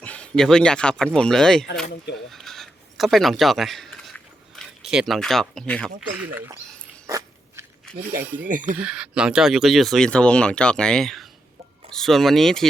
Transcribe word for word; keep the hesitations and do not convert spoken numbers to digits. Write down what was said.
อย่าเพิ่งอยากขับคันผมเลย อะไรวะน้องโจอะ ก็ไปหนองจอกไง เขตหนองจอกนี่ครับ น้องโจอยู่ไหน ไม่รู้จักจริงเลย หนองจอกอยู่ก็อยู่สุวินทวงศ์หนองจอกไง ส่วนวันนี้ที